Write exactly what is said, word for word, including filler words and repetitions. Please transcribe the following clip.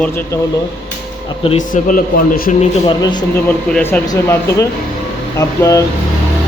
পর্যায়টা হলো, আপনার ইচ্ছা করলে কন্ডিশন নিতে পারবেন সুন্দরবন কুরিয়ার সার্ভিসের মাধ্যমে। আপনার।